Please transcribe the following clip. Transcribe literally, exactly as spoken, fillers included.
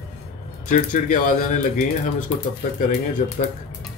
चिड़ चिड़ की आवाज़ आने लग गई है। हम इसको तब तक करेंगे जब तक।